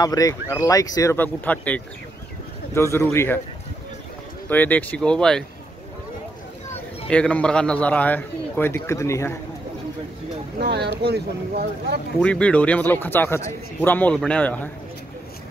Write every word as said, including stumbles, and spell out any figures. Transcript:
Break और like share पर गुठा take जो ज़रूरी है। तो ये देख सको भाई, एक नंबर का नज़ारा है, कोई दिक्कत नहीं है। ना यार कोई पूरी भीड़ हो रही है, मतलब खचाखच पूरा माहौल बनया हुआ है।